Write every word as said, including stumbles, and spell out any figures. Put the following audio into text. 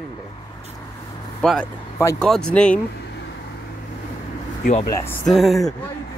But by God's name, you are blessed.